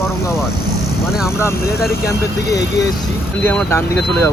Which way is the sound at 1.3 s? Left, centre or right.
Centre.